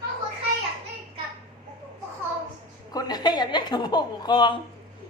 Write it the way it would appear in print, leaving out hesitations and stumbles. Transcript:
คนไข้อยากเล่นกับ ผู้ปกครอง คนไข้อยากเล่นกับผู้ปกครอง